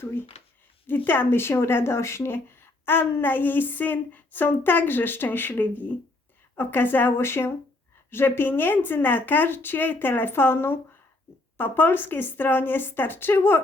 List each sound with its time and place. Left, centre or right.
0.0 s speech: left